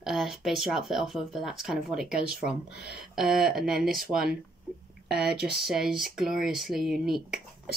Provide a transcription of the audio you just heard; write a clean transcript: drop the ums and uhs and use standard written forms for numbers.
base your outfit off of, but that's kind of what it goes from. And then this one just says gloriously unique.